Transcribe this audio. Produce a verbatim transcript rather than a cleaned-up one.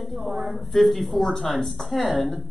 fifty-four. fifty-four times ten.